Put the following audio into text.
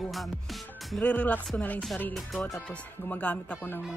Nire-relax ko na lang yung sarili ko, tapos gumagamit ako ng mga